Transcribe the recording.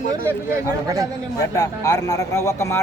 6.5కు రా, ఒక్క మాట.